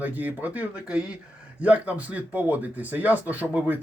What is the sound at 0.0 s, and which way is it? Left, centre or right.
Speech, right.